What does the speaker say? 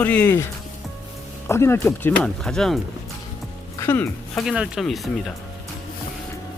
특별히 확인할 게 없지만 가장 큰 확인할 점이 있습니다.